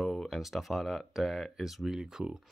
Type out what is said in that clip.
and stuff like that there is really cool.